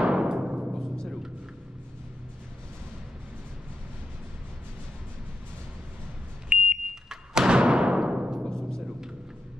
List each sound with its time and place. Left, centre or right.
0.0 s timpani: right
6.5 s smoke detector: right
7.1 s a sound: centre
8.5 s timpani: centre